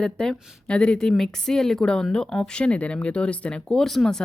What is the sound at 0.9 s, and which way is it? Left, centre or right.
Speech, centre.